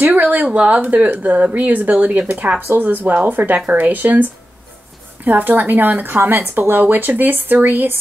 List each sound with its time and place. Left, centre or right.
0.0 s speech: right